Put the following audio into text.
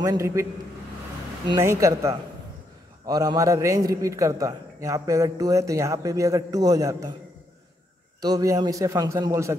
Repeat नहीं करता और हमारा रेंज रिपीट करता, यहाँ पे अगर 2 है तो यहाँ पे भी अगर 2 हो जाता तो भी हम इसे फंक्शन बोल सकते।